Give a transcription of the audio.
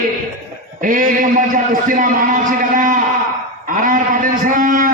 एक नंबरच्या कुस्तीला मानाची गदा RR Patil sir.